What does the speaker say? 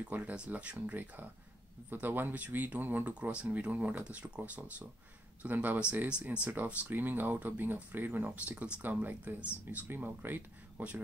We call it as Lakshman Rekha, the one which we don't want to cross and we don't want others to cross also. So then Baba says, instead of screaming out or being afraid when obstacles come like this, we scream out, right? What should